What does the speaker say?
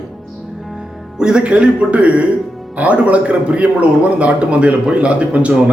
இதை கேள்விப்பட்டு ஆடு வளர்க்கிற பிரியமுள்ள ஒருவன் அந்த ஆட்டு மந்தையில போய் எல்லாத்தையும் கொஞ்சம்